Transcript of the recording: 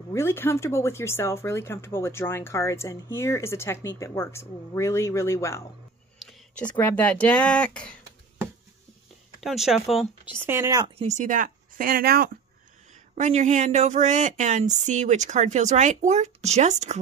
Really comfortable with yourself, really comfortable with drawing cards, and here is a technique that works really, really well. Just grab that deck. Don't shuffle, just fan it out. Can you see that? Fan it out. Run your hand over it and see which card feels right, or just